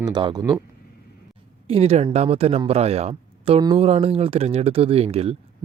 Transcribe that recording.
ാകുന്നു. ഇനി രണ്ടാമത്തെ നമ്പറായ 90 ആണ് നിങ്ങൾ തിരഞ്ഞെടുത്തത് എങ്കിൽ.